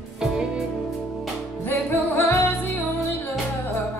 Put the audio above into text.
Liquor was the only love.